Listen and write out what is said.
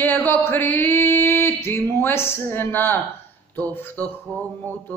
Εγώ Κρήτη μου εσένα, το φτωχό μου το.